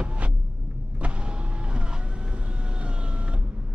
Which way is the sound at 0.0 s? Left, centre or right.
Centre.